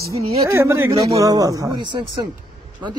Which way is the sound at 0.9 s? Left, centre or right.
Right.